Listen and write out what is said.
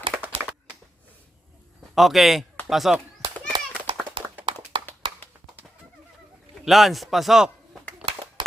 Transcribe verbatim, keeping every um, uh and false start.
Okay, pasok. Lance, pasok.